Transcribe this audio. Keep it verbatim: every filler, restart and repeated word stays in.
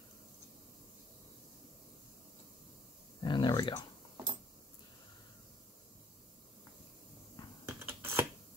And there we go.